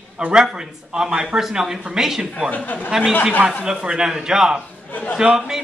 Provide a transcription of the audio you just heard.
A reference on my personnel information form. That means he wants to look for another job. So.